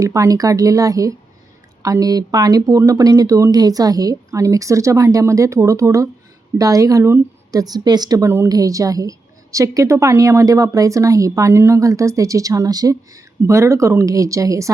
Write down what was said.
पाणी काढलेलं आहे आणि पाणी पूर्णपणे नितळून घ्यायचं आहे आणि मिक्सरच्या भांड्यामध्ये थोडं थोडं डाळी घालून त्याचं पेस्ट बनवून घ्यायची आहे. शक्यतो पाणी यामध्ये वापरायचं नाही, पाणी न घालताच त्याचे छान असे भरड करून घ्यायचे आहे.